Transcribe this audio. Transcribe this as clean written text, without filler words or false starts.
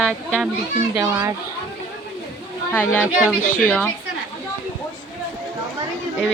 Saatten bizim de var. Hala çalışıyor. Evet.